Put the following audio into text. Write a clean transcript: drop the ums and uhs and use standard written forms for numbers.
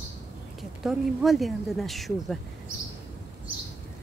Aqui eu tô me molhando na chuva.